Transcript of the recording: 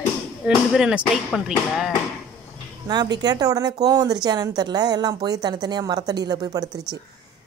ரெண்டு பேரும் என்ன ஸ்ட்ரைக் பண்ணுறீங்களா? நான் அப்படி கேட்ட உடனே கோவம் வந்துருச்சா என்னன்னு தெரில, எல்லாம் போய் தனித்தனியாக மரத்தடியில் போய் படுத்துருச்சு.